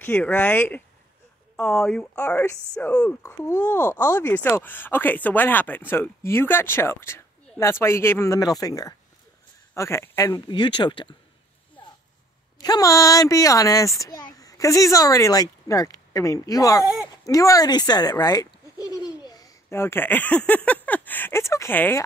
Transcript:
Cute, right? Oh, you are so cool. All of you. So, okay, so what happened? So you got choked. Yeah. That's why you gave him the middle finger. Okay, and you choked him. No. Come on, be honest. Yeah. Because he's already like, I mean, you already said it, right? Yeah. Okay. It's okay.